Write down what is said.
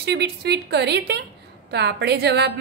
Sweet કરી હતી? તો આપણે જવાબમાં.